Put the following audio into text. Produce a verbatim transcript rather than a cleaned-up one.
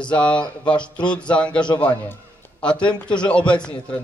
Za wasz trud, zaangażowanie. A tym, którzy obecnie trenują.